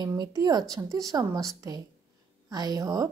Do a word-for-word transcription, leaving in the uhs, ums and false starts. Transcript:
କେମିତି ଅଛନ୍ତି ସମସ୍ତେ? I Hope.